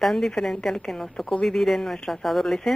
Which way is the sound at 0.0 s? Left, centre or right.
Centre.